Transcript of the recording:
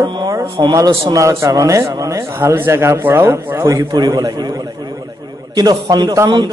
সমালোচনাৰ কাৰণে ভাল জেগাৰ পৰাও খহি পৰিব লাগিব। কিন্তু সন্তান।